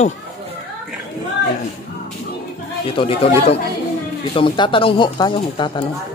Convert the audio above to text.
Ayan. Dito, dito, dito. Dito, magtatanong ho tayo, magtatanong.